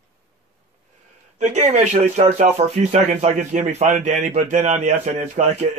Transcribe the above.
The game actually starts out for a few seconds like it's going to be fine and dandy, but then on the S end it's like